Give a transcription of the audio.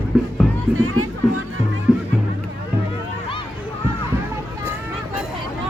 ไม่เกิน8 โม